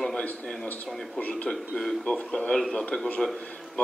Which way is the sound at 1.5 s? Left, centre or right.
Centre.